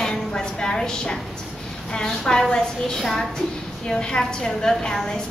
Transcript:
Was very shocked. And why was he shocked? You have to look at this.